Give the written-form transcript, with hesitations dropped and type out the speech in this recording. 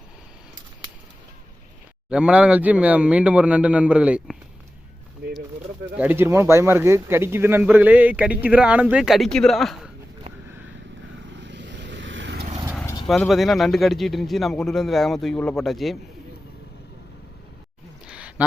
ரொம்ப நேரம் கழிச்சு மீண்டும் ஒரு நண்டு நண்பர்களே. கடிச்சிருமோன்னு பயமாக இருக்குது. கடிக்குது நண்பர்களே, கடிக்குதுடா ஆனந்து, கடிக்குதுடா. இப்போ வந்து பார்த்தீங்கன்னா நண்டு கடிச்சிட்டு இருந்துச்சு. நம்ம கொண்டுட்டு வந்து வேகமாக தூக்கி உள்ளே போட்டாச்சு.